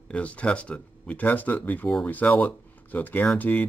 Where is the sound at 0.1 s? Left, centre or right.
Centre.